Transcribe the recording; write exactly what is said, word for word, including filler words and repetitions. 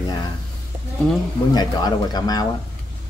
Nhà Ừ. mướn nhà trọ đâu ngoài Cà Mau á.